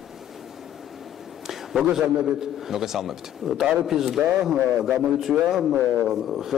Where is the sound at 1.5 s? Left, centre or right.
Centre.